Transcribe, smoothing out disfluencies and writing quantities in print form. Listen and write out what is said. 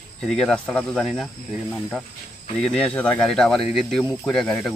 এদিকে রাস্তাটা তো জানি না, এদিকে নামটা, এদিকে নিয়ে এসে তার গাড়িটা আবার এদিকের দিকে মুখ করে গাড়িটা।